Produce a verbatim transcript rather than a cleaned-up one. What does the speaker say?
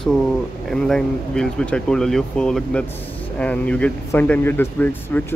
So inline wheels, which I told earlier, four lug nuts, and you get front and rear disc brakes, which.